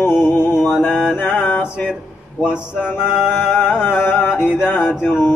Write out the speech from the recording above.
ولا ناصر. والسماء ذات.